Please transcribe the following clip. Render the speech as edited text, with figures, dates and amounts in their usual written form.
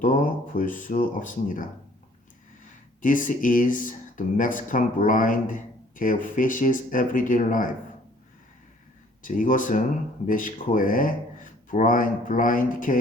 볼 수 없습니다. This is the Mexican blind cavefish's everyday life. 자, 이것은 멕시코의 blind.